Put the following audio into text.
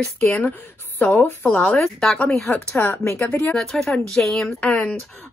Skin so flawless. That got me hooked to makeup videos. That's how I found James and